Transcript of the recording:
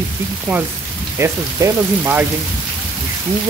Fique com essas belas imagens de chuva.